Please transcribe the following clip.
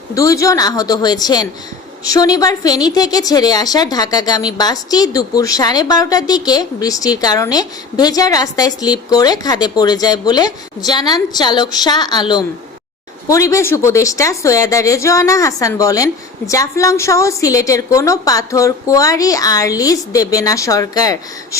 দুইজন আহত হয়েছেন। শনিবার ফেনী থেকে ছেড়ে আসা ঢাকাগামী বাসটি দুপুর 12:30টার দিকে বৃষ্টির কারণে ভেজা রাস্তায় স্লিপ করে খাদে পড়ে যায় বলে জানান চালক শাহ আলম। পরিবেশ উপদেষ্টা সৈয়দা রেজওয়ানা হাসান বলেন, জাফলং সহ সিলেটের কোনো পাথর কোয়ারি আর লিজ দেবে না সরকার।